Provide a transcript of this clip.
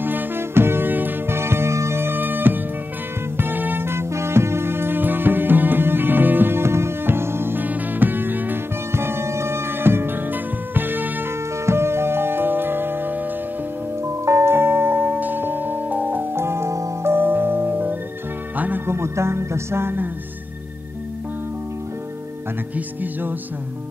Ana, como tantas Anas, Ana quisquillosa.